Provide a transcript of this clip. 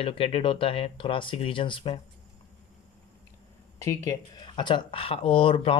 Located होता है thoracic regions में, ठीक है। अच्छा, और ब्राउन।